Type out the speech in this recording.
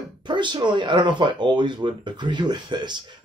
Personally, I don't know if I always would agree with this.